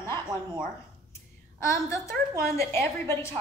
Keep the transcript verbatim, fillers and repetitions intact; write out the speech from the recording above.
That one more. Um, the third one that everybody talks